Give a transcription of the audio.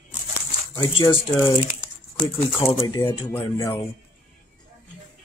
I just quickly called my dad to let him know.